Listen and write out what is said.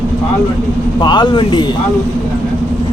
பால் வண்டி. பால் வண்டி. பால் ஊற்றிக்கிறாங்க.